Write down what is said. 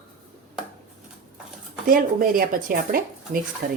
તેલ ઉમેર્યા પછી આપણે મિક્સ કરી.